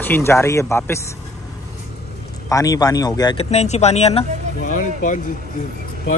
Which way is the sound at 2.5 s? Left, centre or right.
Centre.